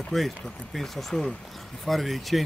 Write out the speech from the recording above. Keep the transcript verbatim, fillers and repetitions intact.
Questo che pensa solo di fare dei centri.